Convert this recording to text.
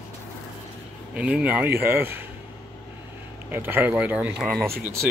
And then now you have, I have the highlight on, I don't know if you can see.